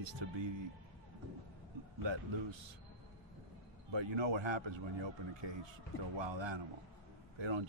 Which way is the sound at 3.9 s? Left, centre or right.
Right.